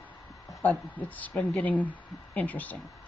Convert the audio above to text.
But it's been getting interesting.